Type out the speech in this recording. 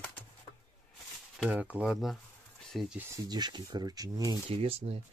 Так, ладно. Все эти сидишки, короче, неинтересные.